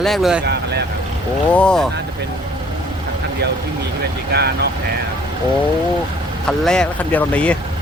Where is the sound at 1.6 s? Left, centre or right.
Centre.